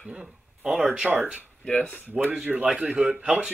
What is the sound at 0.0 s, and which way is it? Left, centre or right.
Speech, centre.